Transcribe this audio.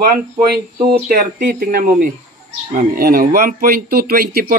1.230, tingnan mo, mi. Mami, ayan o, 1.224.